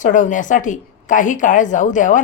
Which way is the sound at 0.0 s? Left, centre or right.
Left.